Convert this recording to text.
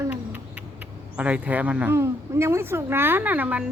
อะไรแท้มันน่ะ มันยังไม่สุกนะนั่นน่ะมัน